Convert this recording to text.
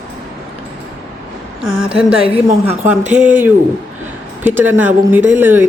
ท่านใดที่มองหาความเท่อยู่ พิจารณาวงนี้ได้เลย